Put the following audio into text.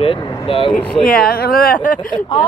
And I was like, Yeah.